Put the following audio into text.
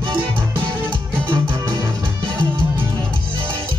(no speech)